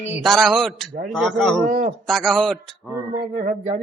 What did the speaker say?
তারাহট। তাকাহট।